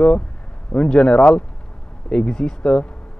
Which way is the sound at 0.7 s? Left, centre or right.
Centre.